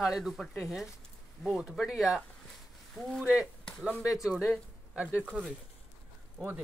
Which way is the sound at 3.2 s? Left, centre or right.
Centre.